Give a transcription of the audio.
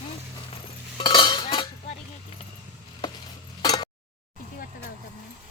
सुपारी घ्यायची. किती वाजता जाऊ आपण?